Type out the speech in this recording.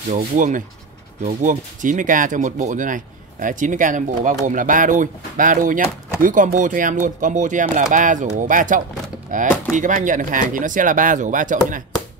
Rổ vuông này, rổ vuông 90k cho một bộ như này. Đấy, 90k cho một bộ bao gồm là 3 đôi, 3 đôi nhá. Cứ combo cho em luôn, combo cho em là 3 rổ 3 chậu. Đấy, khi các bác nhận được hàng thì nó sẽ là 3 rổ 3 chậu như này.